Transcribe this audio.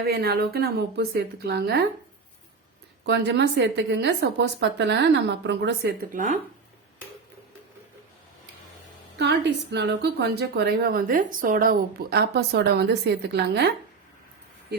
தேவையான அளவுக்கு நம்ம உப்பு சேர்த்துக்கலாங்க. கொஞ்சமாக சேர்த்துக்குங்க. சப்போஸ் பத்தலைன்னா நம்ம அப்புறம் கூட சேர்த்துக்கலாம். 1/4 டீஸ்பூன் அளவுக்கு கொஞ்சம் குறைவாக வந்து சோடா உப்பு, ஆப்ப சோடா வந்து சேர்த்துக்கலாங்க.